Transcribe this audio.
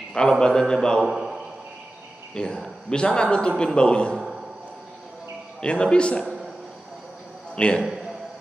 Kalau badannya bau, ya bisa nggak nutupin baunya? Ya nggak bisa. Ya.